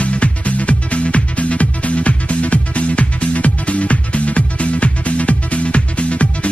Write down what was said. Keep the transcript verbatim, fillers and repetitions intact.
(no speech)